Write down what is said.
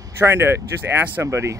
Trying to just ask somebody.